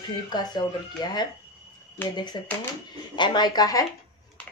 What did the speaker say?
फ्लिपकार्ट से ऑर्डर किया है, ये देख सकते हैं MI का है।